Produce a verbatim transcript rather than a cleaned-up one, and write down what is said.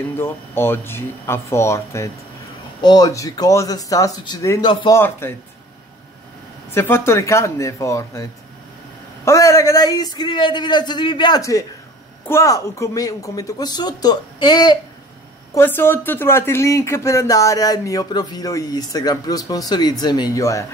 Oggi a Fortnite. Oggi cosa sta succedendo a Fortnite? Si è fatto le canne Fortnite. Vabbè raga, dai, iscrivetevi, lasciate mi piace. Qua un, comm- un commento qua sotto e qua sotto trovate il link per andare al mio profilo Instagram. Più sponsorizzo e meglio è.